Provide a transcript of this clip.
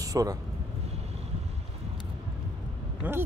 Sonra.